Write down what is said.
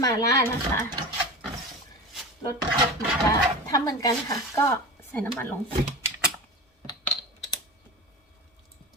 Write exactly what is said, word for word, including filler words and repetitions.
มาล่านะคะ รสเผ็ดหม่าล่าทำเหมือนกันค่ะ ก็ใส่น้ำมันลงไป